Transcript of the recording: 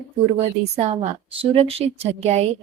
પૂર્વ દિશામાં સુરક્ષિત જગ્યાએ.